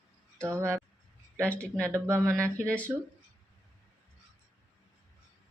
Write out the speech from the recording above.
તો હવે પ્લાસ્ટિકના ડબ્બામાં નાખી લઈશું.